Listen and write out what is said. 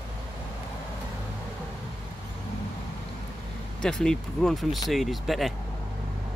Definitely growing from seed is better.